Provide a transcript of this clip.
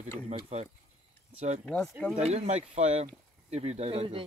Difficult to make fire. So they didn't make fire every day like this.